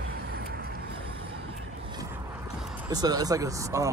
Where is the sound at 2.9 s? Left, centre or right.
Centre.